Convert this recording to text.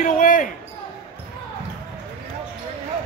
Away.